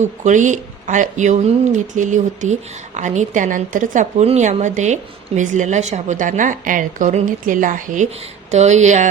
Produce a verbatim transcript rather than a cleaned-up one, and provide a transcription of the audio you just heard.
उकळी येऊन घेतलेली होती आणि त्यानंतरच आपण यामध्ये भिजलेला साबुदाणा ॲड करून घेतलेला आहे. तर या.